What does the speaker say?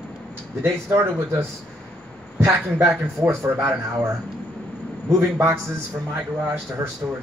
The day started with us packing back and forth for about an hour, moving boxes from my garage to her storage.